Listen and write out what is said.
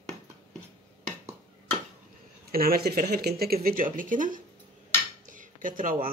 أنا عملت الفراخ الكنتاكي في فيديو قبل كده، كانت روعه.